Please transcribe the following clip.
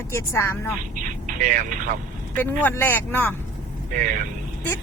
73เนาะ แมนครับ เป็นงวดแรกเนาะ แมน ติด